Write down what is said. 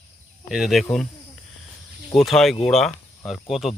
এই যে দেখুন কোথায় গোড়া আর কত।